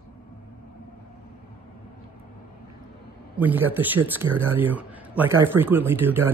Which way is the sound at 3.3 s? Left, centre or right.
Centre.